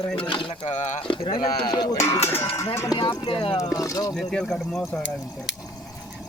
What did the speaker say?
नाही, पण हे आपले तेल काढ मसाला.